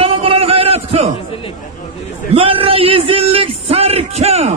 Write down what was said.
Bo'ladi, g'ayrat qil. Marra 150 sarka.